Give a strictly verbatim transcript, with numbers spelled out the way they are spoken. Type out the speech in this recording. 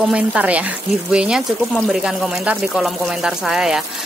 Komentar ya. Giveaway-nya cukup memberikan komentar di kolom komentar saya ya.